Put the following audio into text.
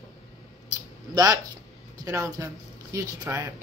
That's 10 out of 10. You should try it.